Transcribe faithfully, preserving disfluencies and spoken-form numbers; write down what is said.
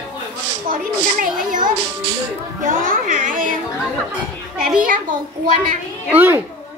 เกาะที่มีทะเลเยอะๆเดี๋ยวน้องหาเอง แต่พี่ห้ามก่อกวนนะ อืม